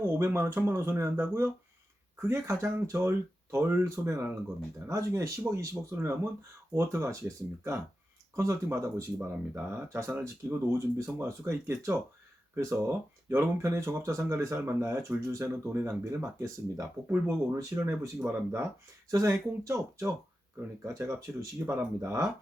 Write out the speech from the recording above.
500만 원, 1000만 원 손해난다고요? 그게 가장 덜 손해나는 겁니다. 나중에 10억, 20억 손해나면 어떻게 하시겠습니까? 컨설팅 받아보시기 바랍니다. 자산을 지키고 노후 준비 성공할 수가 있겠죠. 그래서 여러분 편의 종합자산관리사를 만나야 줄줄 새는 돈의 낭비를 막겠습니다. 복불복 오늘 실현해 보시기 바랍니다. 세상에 공짜 없죠. 그러니까 제값 치르시기 바랍니다.